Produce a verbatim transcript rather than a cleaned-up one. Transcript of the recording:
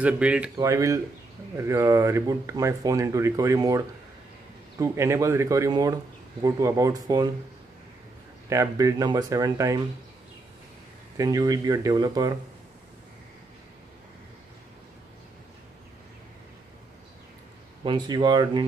Is a build. So I will uh, reboot my phone into recovery mode. To enable recovery mode, go to about phone, tap build number seven time, then you will be a developer. Once you are in